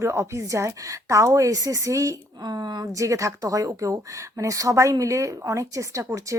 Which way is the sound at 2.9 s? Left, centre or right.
Right.